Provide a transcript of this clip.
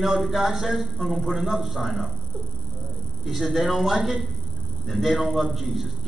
You know what the guy says? I'm going to put another sign up. He said, they don't like it, then they don't love Jesus.